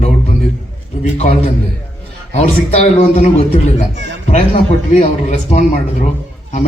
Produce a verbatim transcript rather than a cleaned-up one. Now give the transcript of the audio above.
Doubt ಬಂದಿದ್ದು. We called them. ಅವ್ರು ಸಿಗ್ತಾರಿಲ್ವೋ ಅಂತಲೂ ಗೊತ್ತಿರಲಿಲ್ಲ. ಪ್ರಯತ್ನ ಪಟ್ವಿ, ಅವರು ರೆಸ್ಪಾಂಡ್ ಮಾಡಿದ್ರು. ಆಮೇಲೆ.